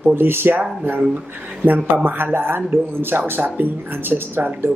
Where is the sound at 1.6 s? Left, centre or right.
Right.